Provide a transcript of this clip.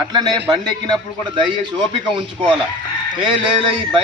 అట్లనే బండి ఎక్కినప్పుడు కూడా దయచేసి ఓపిక ఉంచుకోవాలా. ఏ లేదు ఈ.